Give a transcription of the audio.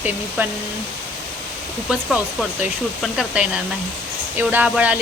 ते मी पण खूपच पाऊस पडतोय, शूट पण करता येणार नाही. एवढा आभाळ आले.